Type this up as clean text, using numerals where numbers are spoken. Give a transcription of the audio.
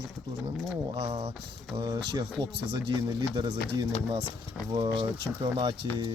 Потужний. Ну а ще хлопці задіяні, лідери задіяні в нас в чемпіонаті.